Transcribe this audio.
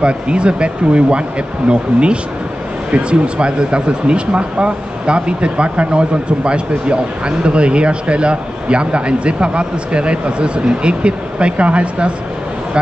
Diese Battery One App noch nicht, beziehungsweise das ist nicht machbar. Da bietet Wacker Neuson zum Beispiel wie auch andere Hersteller, wir haben da ein separates Gerät, das ist ein E-Kit-Tracker heißt das.